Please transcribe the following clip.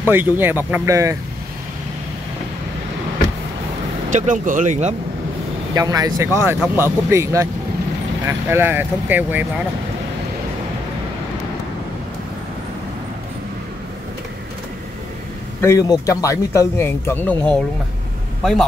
Bi chủ nhà bọc 5D. Chất đóng cửa liền lắm. Dòng này sẽ có hệ thống mở cúp điện đây. Đây là hệ thống keo của em nó đó. Đi được 174.000 chuẩn đồng hồ luôn nè. Mấy mẫu.